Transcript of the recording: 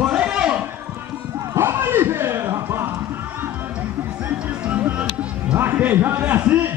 Bora aí, garoto! Vamos ligeiro, rapaz! Vaquejada é assim.